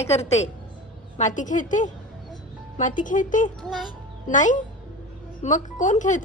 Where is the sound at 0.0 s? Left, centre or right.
Left.